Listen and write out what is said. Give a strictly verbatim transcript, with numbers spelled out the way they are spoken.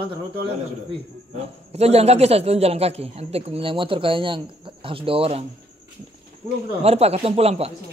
Katong jalan kaki saja, katong jalan kaki. Nanti naik motor kayaknya harus dua orang. Pulang sudah. Mari Pak, katong pulang Pak.